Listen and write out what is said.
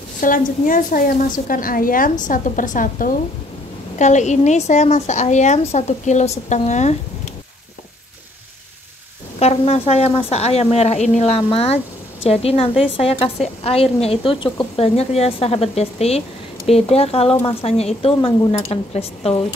Selanjutnya saya masukkan ayam satu persatu. Kali ini saya masak ayam 1,5 kilo. Karena saya masak ayam merah ini lama, jadi nanti saya kasih airnya itu cukup banyak ya sahabat Besti. Beda kalau masaknya itu menggunakan presto.